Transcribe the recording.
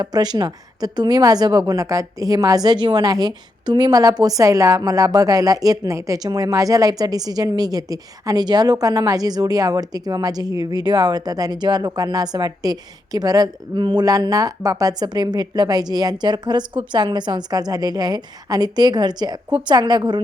प्रश्न, तर तुम्ही माझं बघू नका. हे माझं जीवन आहे. तुम्ही मला पोसायला, मला बघायला येत नाही. त्याच्यामुळे माझ्या लाईफचा डिसिजन मी घेते. आणि ज्या लोकांना माझी जोडी आवडते किंवा माझे ही व्हिडिओ आवडतात आणि ज्या लोकांना असं वाटते की बरं मुलांना बापाचं प्रेम भेटलं पाहिजे, यांच्यावर खरंच खूप चांगले संस्कार झालेले आहेत आणि ते घरचे खूप चांगल्या घरून.